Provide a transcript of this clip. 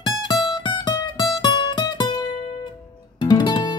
(no speech)